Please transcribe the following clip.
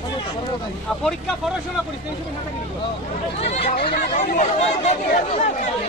পরীক্ষা পড়াশোনা করিস, এই সময় না।